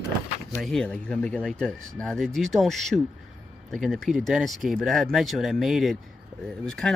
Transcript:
Right here, like you can make it like this. Now these don't shoot like in the Peter Dennis game, but I had mentioned when I made it, it was kind